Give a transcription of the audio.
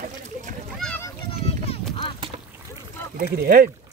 এটা কি রে?